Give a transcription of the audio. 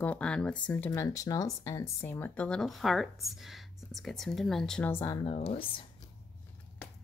Go on with some dimensionals, and same with the little hearts. So let's get some dimensionals on those.